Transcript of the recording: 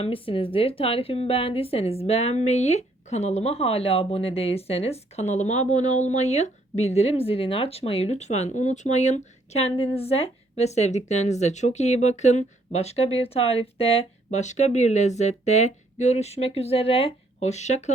Beğenmişsinizdir. Tarifimi beğendiyseniz beğenmeyi, kanalıma hala abone değilseniz kanalıma abone olmayı, bildirim zilini açmayı lütfen unutmayın. Kendinize ve sevdiklerinize çok iyi bakın. Başka bir tarifte, başka bir lezzette görüşmek üzere. Hoşça kalın.